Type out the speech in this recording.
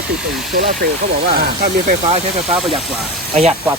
ติดไอ้โซลาร์เซลล์เขาบอกว่าถ้ามีไฟฟ้าใช้ไฟฟ้าประหยัดกว่า ประหยัดกว่า